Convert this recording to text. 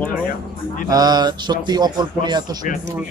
সত্যি অকল্পনীয়, এত সুন্দর।